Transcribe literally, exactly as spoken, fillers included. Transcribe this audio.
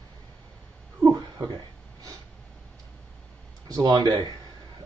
Whew, okay. It was a long day.